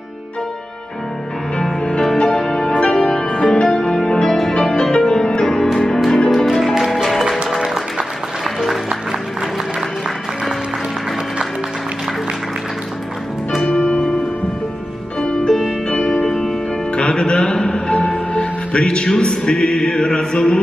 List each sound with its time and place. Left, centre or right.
2.1 s music: centre
4.4 s music: centre
6.8 s music: centre
13.7 s music: left
15.2 s music: centre
16.3 s music: centre
16.9 s music: left